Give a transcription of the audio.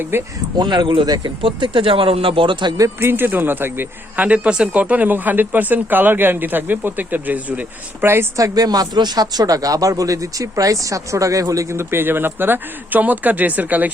থাকবে। ওড়নাগুলো দেখেন, প্রত্যেকটা জামার ওড়না বড় থাকবে, প্রিন্টেড ওড়না থাকবে, 100% কটন এবং 100% কালার গ্যারান্টি থাকবে প্রত্যেকটা ড্রেস জুড়ে। প্রাইস থাকবে মাত্র 700 টাকা। আবার বলে দিচ্ছি, প্রাইস 700 টাকায় হলে কিন্তু পেয়ে যাবেন আপনারা চমৎকার ড্রেসের কালেকশন।